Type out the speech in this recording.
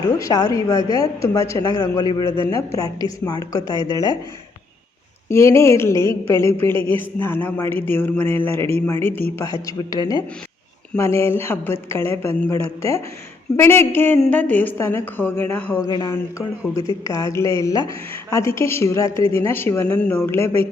ಶಾರು ಇವಾಗ ತುಂಬ ಚೆನ್ನಾಗಿ ರಂಗೋಲಿ ಬಿಡೋದನ್ನು ಪ್ರಾಕ್ಟೀಸ್ ಮಾಡ್ಕೋತಾ ಇದ್ದಾಳೆ. ಏನೇ ಇರಲಿ, ಬೆಳಿಗ್ಗೆ ಬೆಳಿಗ್ಗೆ ಸ್ನಾನ ಮಾಡಿ ದೇವ್ರ ಮನೆಯೆಲ್ಲ ರೆಡಿ ಮಾಡಿ ದೀಪ ಹಚ್ಚಿಬಿಟ್ರೇ ಮನೆಯಲ್ಲಿ ಹಬ್ಬದ ಕಳೆ ಬಂದ್ಬಿಡತ್ತೆ. ಬೆಳಗ್ಗೆಯಿಂದ ದೇವಸ್ಥಾನಕ್ಕೆ ಹೋಗೋಣ ಹೋಗೋಣ ಅಂದ್ಕೊಂಡು ಹೋಗೋದಕ್ಕಾಗಲೇ ಇಲ್ಲ. ಅದಕ್ಕೆ ಶಿವರಾತ್ರಿ ದಿನ ಶಿವನನ್ನು ನೋಡಲೇಬೇಕು.